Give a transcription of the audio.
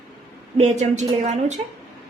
2 ચમચી લેવાનું છે.